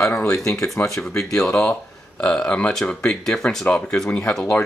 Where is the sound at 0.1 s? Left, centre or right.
Left.